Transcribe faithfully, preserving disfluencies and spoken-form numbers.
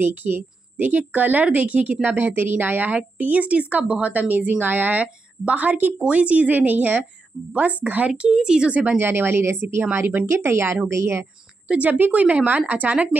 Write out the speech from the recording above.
देखिए देखिए कलर देखिए कितना बेहतरीन आया है, टेस्ट इसका बहुत अमेजिंग आया है। बाहर की कोई चीज़ें नहीं है, बस घर की ही चीज़ों से बन जाने वाली रेसिपी हमारी बनके तैयार हो गई है। तो जब भी कोई मेहमान अचानक में।